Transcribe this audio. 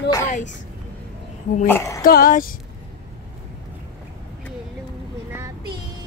No eyes. Oh my gosh. Illuminati.